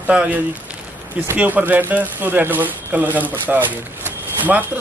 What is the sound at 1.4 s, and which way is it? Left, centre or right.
Speech, right.